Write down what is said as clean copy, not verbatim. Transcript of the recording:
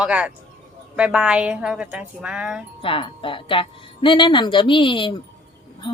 ก็บ่ายๆเราก็จังสิมา ค่ะก็ในนั้นก็มี